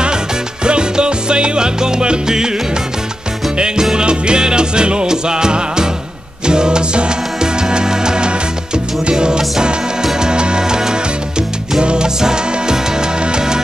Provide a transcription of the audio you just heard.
Pronto se iba a convertir en una fiera celosa. Diosa, furiosa, diosa.